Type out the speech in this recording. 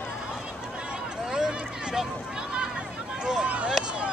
Turn, shuffle. Good, excellent.